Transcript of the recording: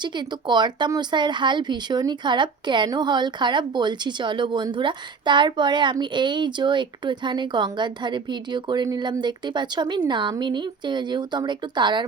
কিন্তু কর্তা মশাইয়ের হাল ভীষণই খারাপ। কেন হাল খারাপ বলছি চলো বন্ধুরা। তারপরে আমি এই যে একটু এখানে গঙ্গার ধারে ভিডিও করে নিলাম, দেখতেই পাচ্ছ আমি নামিনি, যেহেতু আমরা একটু তারার।